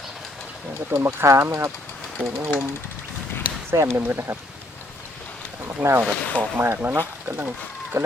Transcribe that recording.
นี่ก็ต้นมะขามนะครับปลูกในโฮม แซมในมือนะครับ มะนาวก็ออกมากแล้วเนาะกำลัง